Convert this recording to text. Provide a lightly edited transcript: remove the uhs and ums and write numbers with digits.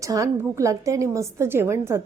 छान भूक लागते आणि मस्त जेवण जातं.